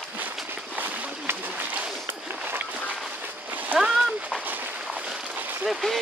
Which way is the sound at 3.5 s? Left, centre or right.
Right.